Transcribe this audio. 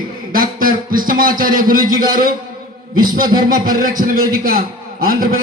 Doctor Krishnamacharya Guruji గారు, విశ్వధర్మ పరిరక్షణ వేదిక ఆంధ్రప్రదేశ్.